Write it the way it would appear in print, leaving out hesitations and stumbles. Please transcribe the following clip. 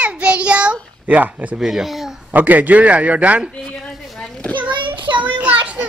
Video? Yeah, it's a video. Okay, Julia, you're done? Can we watch the